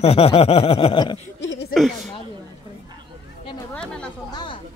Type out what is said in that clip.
Y dice que nadie, que me duerme la soldada.